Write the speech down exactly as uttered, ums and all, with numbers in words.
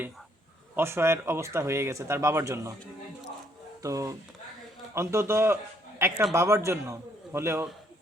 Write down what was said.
অসহায়ের অবস্থা হয়ে গেছে তার বাবার জন্য। তো অন্তত একটা বাবার জন্য হলেও।